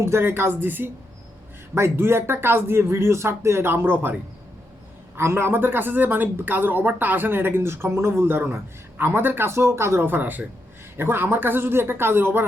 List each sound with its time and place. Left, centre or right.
0.0 s speech: right
5.1 s speech: right